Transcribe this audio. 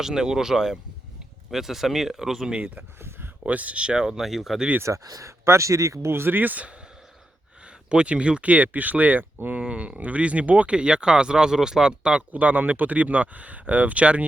Урожаєм. Ви це самі розумієте. Ось ще одна гілка. Дивіться, перший рік був зріз, потім гілки пішли в різні боки, яка зразу росла так, куди нам не потрібно, в червні.